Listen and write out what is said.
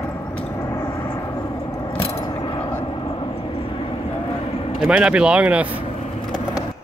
It might not be long enough.